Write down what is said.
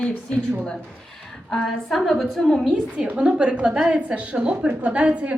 Всі чули. Саме в цьому місці воно перекладається, Шило перекладається як